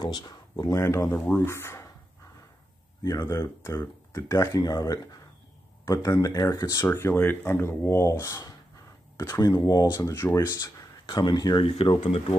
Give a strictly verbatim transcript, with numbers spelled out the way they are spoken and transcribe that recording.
Would land on the roof, you know, the, the, the decking of it, but then the air could circulate under the walls, between the walls and the joists, come in here. You could open the door.